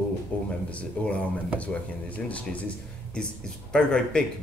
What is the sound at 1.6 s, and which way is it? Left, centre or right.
Speech, centre.